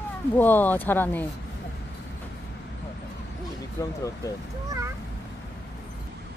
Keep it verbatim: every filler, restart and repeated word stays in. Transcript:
우와, 잘하네. 이 미끄럼틀 어때? 좋아.